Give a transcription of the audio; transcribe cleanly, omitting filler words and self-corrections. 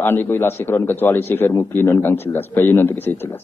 Iku illa sihrun kecuali sihir mubinun kang jelas, bayinun tegese jelas.